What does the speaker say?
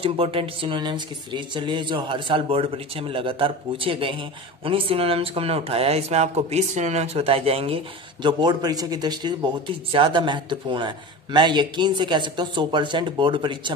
Important synonyms की series चल रही है जो हर साल बोर्ड परीक्षा में लगातार पूछे गए हैं, उन्हीं सिनोनिम्स को हमने उठाया है। इसमें आपको 20 सिनोनिम्स बताए जाएंगे जो बोर्ड परीक्षा की दृष्टि से बहुत ही ज्यादा महत्वपूर्ण है। मैं यकीन से कह सकता हूँ 100% बोर्ड परीक्षा।